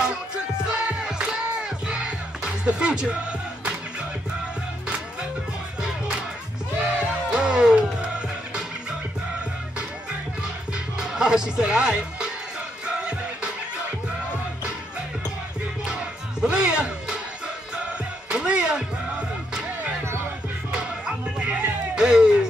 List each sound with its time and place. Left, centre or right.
0.0 s music: centre
6.8 s music: centre
10.4 s music: centre
15.8 s music: centre
18.3 s music: centre